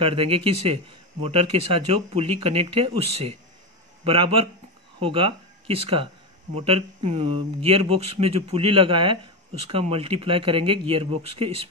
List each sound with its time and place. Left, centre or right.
0.0 s speech: centre